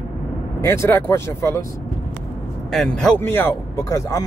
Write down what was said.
Answer that question, fellas, and help me out, because I'm